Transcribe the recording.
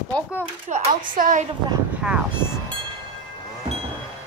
Welcome to outside of the house.